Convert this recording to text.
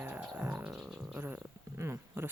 Ну,